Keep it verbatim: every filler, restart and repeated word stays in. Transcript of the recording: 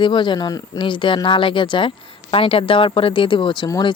দিব যেন নিচ দেওয়া না লেগে যায়। পানিটা দেওয়ার পরে দিয়ে দিব হচ্ছে মরিচ।